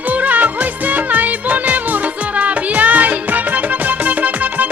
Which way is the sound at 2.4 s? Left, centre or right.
Right.